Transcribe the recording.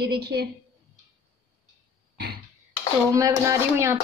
ये देखिए, तो मैं बना रही हूँ यहाँ।